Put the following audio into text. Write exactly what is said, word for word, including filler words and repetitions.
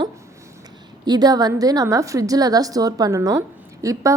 இதை வந்து நம்ம ஃப்ரிட்ஜில் தான் ஸ்டோர் பண்ணணும். இப்போ.